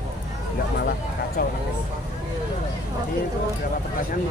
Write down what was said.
Nggak malah kacau nanti. Jadi itu beberapa pertanyaan.